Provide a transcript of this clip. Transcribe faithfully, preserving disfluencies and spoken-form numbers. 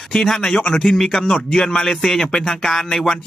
ที่ท่านนายกอนุทินมีกำหนดเยือนมาเลเซียอย่างเป็นทางการในวัน